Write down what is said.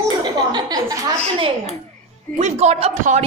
The fun is happening. We've got a party.